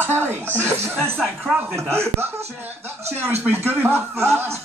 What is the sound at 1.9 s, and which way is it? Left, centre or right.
Snicker, right.